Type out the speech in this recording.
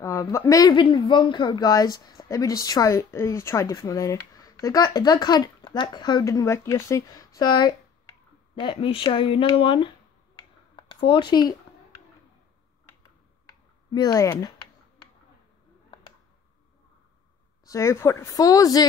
May have been the wrong code, guys. Let me just try a different one later. That code didn't work yesterday. So let me show you another one. 40 million. So you put 40.